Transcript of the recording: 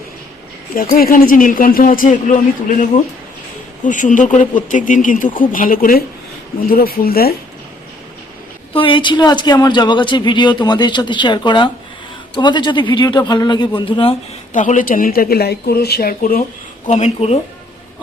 দেখো এখানে যে নীলকণ্ঠ আছে এগুলো আমি তুলে নেব। খুব সুন্দর করে প্রত্যেক দিন কিন্তু খুব ভালো করে বন্ধুরা ফুল দেয়। তো এই ছিল আজকে আমার জবা গাছের ভিডিও তোমাদের সাথে শেয়ার করা। তোমাদের যদি ভিডিওটা ভালো লাগে বন্ধুরা, তাহলে চ্যানেলটাকে লাইক করো, শেয়ার করো, কমেন্ট করো।